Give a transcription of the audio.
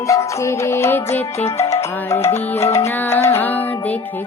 ছেড়ে যেতে আর দিও না দেখে।